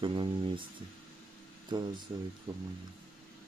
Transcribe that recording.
На месте. Да, зайка моя.